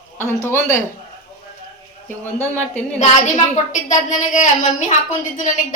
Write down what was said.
ಅದನ್ನ ತಗೊಂಡ ನೀವು ಒಂದೊಂದು ಮಾಡ್ತೀನಿ ನೀನು. ದಾದಿಮ ಕೊಟ್ಟಿದ್ದದ್ ನನಗ, ಮಮ್ಮಿ ಹಾಕೊಂಡಿದ್ದು ನನಗ್.